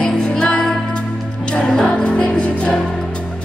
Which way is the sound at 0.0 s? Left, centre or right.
Left.